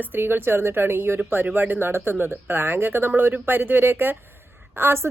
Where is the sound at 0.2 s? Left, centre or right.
Right.